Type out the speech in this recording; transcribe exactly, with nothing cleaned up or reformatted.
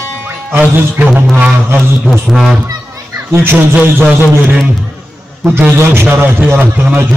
Əziz qohumlar, əziz dostlar, ilk öncə icazə verin bu gözəl şəraiti yaratdığına görə.